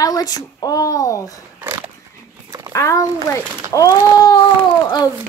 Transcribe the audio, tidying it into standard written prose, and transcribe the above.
I'll let all of